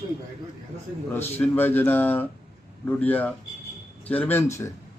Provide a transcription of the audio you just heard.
રશ્વિનભાઈ જેના ડોડિયા ચેરમેન છે.